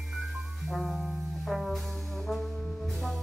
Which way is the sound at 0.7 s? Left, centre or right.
Centre.